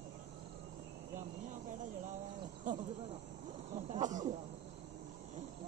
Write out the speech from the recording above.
जामिया पैड़ा जड़ा।